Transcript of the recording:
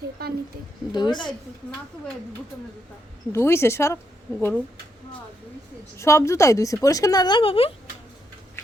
পানিতে। ধুইছে সব গরু, সব জুতাই ধুইছে, পরিষ্কার না বাবু?